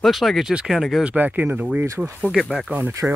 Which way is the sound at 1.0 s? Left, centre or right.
Right.